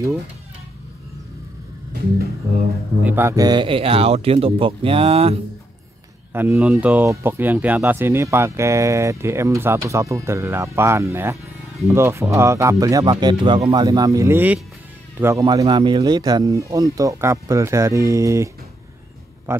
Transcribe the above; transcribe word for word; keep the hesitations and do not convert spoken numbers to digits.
Ini pakai E A Audio untuk boxnya, dan untuk box yang di atas ini pakai D M satu satu delapan ya. Untuk uh, kabelnya pakai dua koma lima mili, dua koma lima mili, dan untuk kabel dari